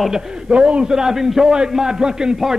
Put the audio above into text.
Those that I've enjoyed my drunken party.